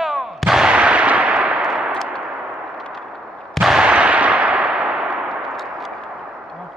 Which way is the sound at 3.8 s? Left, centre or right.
Right.